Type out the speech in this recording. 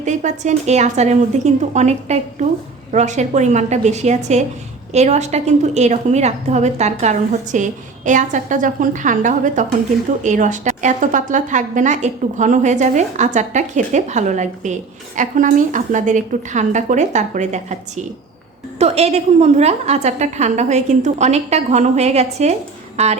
দেখতেই পাচ্ছেন এই আচারের মধ্যে কিন্তু অনেকটা একটু রসের পরিমাণটা বেশি আছে। এই রসটা কিন্তু এরকমই রাখতে হবে, তার কারণ হচ্ছে এই আচারটা যখন ঠান্ডা হবে তখন কিন্তু এই রসটা এত পাতলা থাকবে না, একটু ঘন হয়ে যাবে, আচারটা খেতে ভালো লাগবে। এখন আমি আপনাদের একটু ঠান্ডা করে তারপরে দেখাচ্ছি। তো এই দেখুন বন্ধুরা, আচারটা ঠান্ডা হয়ে কিন্তু অনেকটা ঘন হয়ে গেছে। আর